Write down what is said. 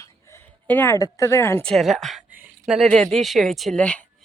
ഇനി അടുത്തത് കാണിച്ചു തരാം. നല്ല രതീഷ് ചോദിച്ചില്ലേ?